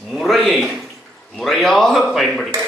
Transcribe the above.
முறையை முறையாக பயன்படுத்தி.